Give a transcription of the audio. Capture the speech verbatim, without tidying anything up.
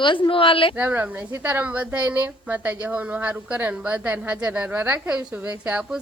દિવસ નો હાલે. રામ રામ ને સીતારામ બધાયને. માતાજી હવનું સારું કરે ને બધાને હાજર નરવા રાખે એવી શુભેચ્છા આપું.